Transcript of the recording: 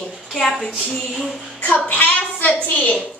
Capacity. Capacity.